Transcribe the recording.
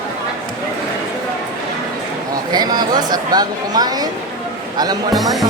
Okay mga boss, at bago kumain, alam mo naman.